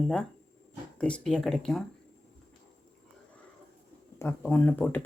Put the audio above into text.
நல்லா கிறிஸ்பியாக கிடைக்கும். பாப்பா ஒன்று போட்டு.